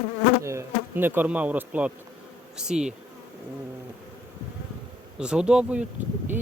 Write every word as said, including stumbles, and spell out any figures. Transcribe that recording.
е, не корма в розплод всі згодовують. І